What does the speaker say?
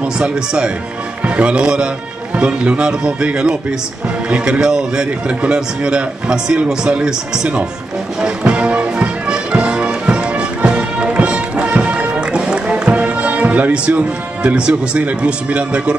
González Saez. Evaluadora, don Leonardo Vega López, y encargado de área extraescolar, señora Maciel González Zenov. La visión del Liceo José de la Cruz Miranda Correa.